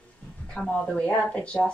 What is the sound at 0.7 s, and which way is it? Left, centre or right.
Speech, left.